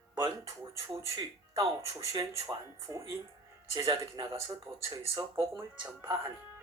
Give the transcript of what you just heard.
门徒出去到处宣传福音. 제자들이 나가서 도처에서 복음을 전파하니.